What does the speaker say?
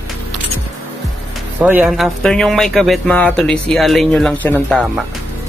So ayan, after nyong may kabit mga katulis, i-align nyo lang siya ng tama.